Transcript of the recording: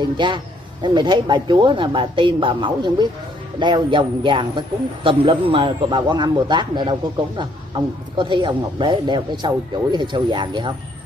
Cha. Nên mày thấy bà chúa nè, bà tiên, bà mẫu không biết đeo vòng vàng ta cúng tùm lum, mà bà Quan Âm Bồ Tát là đâu có cúng đâu. Ông có thấy ông Ngọc Đế đeo cái sâu chuỗi hay sâu vàng vậy không?